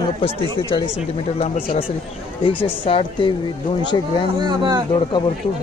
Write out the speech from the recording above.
35 ते 40 सेंटीमीटर लांब, सरासरी 160 ते 200 ग्रॅम दोडका भरतो.